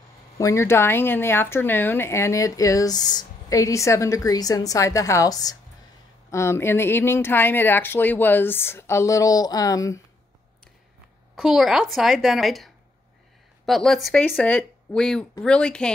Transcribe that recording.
When you're dyeing in the afternoon and it is 87 degrees inside the house. In the evening time, it actually was a little cooler outside than I. But let's face it, we really came.